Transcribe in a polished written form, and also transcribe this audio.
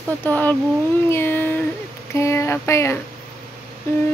Foto albumnya kayak apa ya?